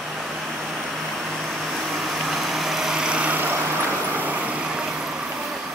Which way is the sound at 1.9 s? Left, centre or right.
Centre.